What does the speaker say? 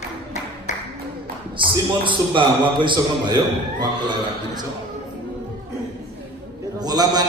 Simone Subba उहाँ गइसक्नुभयो, उहाँको लागि राखिदिन्छ। भोला।